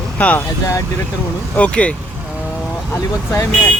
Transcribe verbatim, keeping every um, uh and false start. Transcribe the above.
हां as a art director म्हणून. Okay. अं, अलिबागचा आहे मी.